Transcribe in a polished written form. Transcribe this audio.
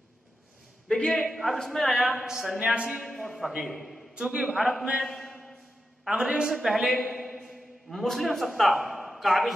देखिए, अब इसमें आया सन्यासी और फकीर। चूंकि भारत में अंग्रेजों से पहले मुस्लिम सत्ता काबिज।